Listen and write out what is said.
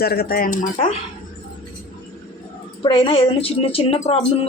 జరుగుతాయి అన్నమాట. ఎప్పుడైనా ఏదైనా చిన్న చిన్న ప్రాబ్లం.